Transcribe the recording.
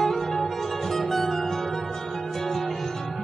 (no speech)